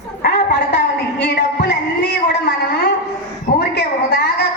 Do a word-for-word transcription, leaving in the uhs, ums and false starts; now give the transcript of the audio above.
ఆ, పడతా ఉంది. ఈ డబ్బులన్నీ కూడా మనం ఊరికే వృధాగా.